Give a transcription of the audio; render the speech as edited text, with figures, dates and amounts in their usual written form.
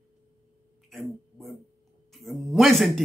Moins.